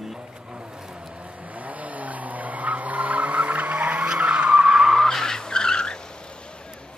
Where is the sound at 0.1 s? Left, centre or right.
Right.